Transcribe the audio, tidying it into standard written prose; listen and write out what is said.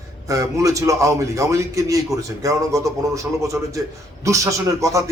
মূলে ছিল আওয়ামী লীগ, আওয়ামী লীগকে নিয়েই করেছেন। কেননা গত 15-16 বছরের যে দুঃশাসনের কথা।